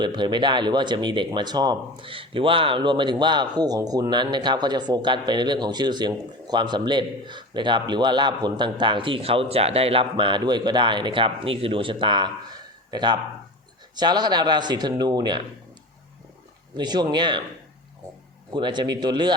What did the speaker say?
ปิดเผยไม่ได้ หรือว่าจะมีเด็กมาชอบ หรือว่ารวมไปถึงว่าคู่ของคุณนั้นนะครับก็จะโฟกัสไปในเรื่องของชื่อเสียงความสำเร็จนะครับ หรือว่าลาภผลต่างๆ ที่เขาจะได้รับมาด้วยก็ได้นะครับ นี่คือดวงชะตา นะครับ ชาวลัคนาราศีธนูเนี่ย ในช่วงเนี้ย คุณอาจจะมีตัวเลือก